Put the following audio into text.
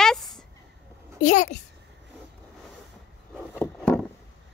Yes. Yes.